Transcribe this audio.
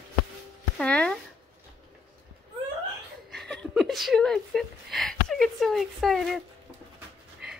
Huh? She likes it. She gets so excited.